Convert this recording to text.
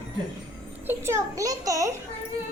हे चॉकलेट आहे.